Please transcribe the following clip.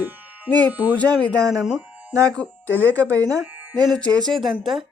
నీ పూజా విధానము నాకు తెలియకపోయినా నేను చేసేదంతా.